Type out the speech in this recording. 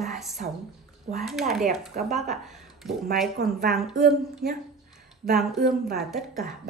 Ba sóng quá là đẹp các bác ạ. Bộ máy còn vàng ươm nhé, vàng ươm và tất cả.